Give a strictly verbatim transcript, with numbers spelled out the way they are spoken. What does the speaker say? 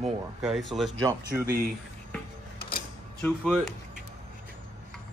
More. Okay, so let's jump to the two foot.